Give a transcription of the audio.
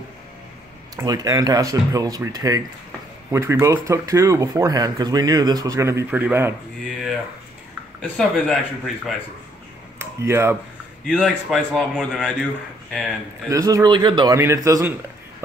Like antacid pills we take, which we both took two beforehand because we knew this was going to be pretty bad. Yeah. This stuff is actually pretty spicy. Yeah. You like spice a lot more than I do, and this is really good though. I mean, it doesn't.